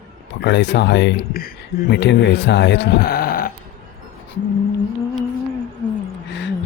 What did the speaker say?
पकडायचा आहे, मिठीत घ्यायचा आहे तुला.